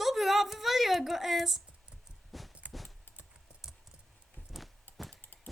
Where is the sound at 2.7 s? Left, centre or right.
Centre.